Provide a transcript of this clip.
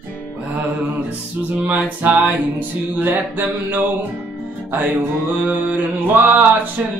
Well, this was my time to let them know I wouldn't watch.